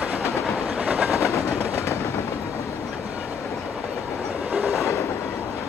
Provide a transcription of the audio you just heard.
(no speech)